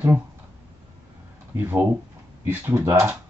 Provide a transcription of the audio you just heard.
E vou extrudar.